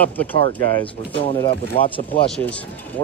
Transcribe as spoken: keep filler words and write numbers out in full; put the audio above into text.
Up the cart, guys. We're filling it up with lots of plushes. More.